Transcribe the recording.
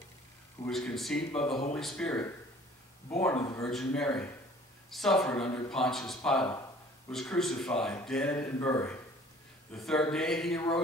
Who was conceived by the Holy Spirit, born of the Virgin Mary, suffered under Pontius Pilate, was crucified, dead, and buried. The third day he arose.